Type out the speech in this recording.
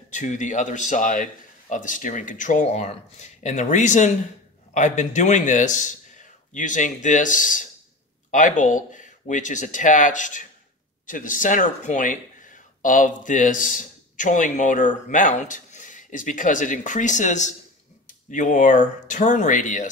to the other side of the steering control arm. And the reason I've been doing this using this eyebolt, which is attached to the center point of this trolling motor mount, is because it increases your turn radius.